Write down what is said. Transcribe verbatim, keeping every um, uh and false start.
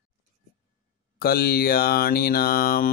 कल्याणिनां।